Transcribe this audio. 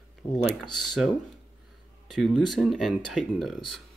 like so, to loosen and tighten those.